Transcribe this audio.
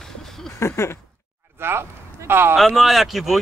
Bardzo. O. A no a jaki wuj?